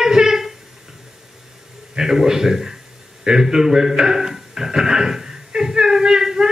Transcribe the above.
And the wolf said, "It's the red. It's the red.